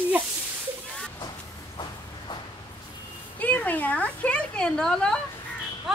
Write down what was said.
की मैया खेल केहन रहलो?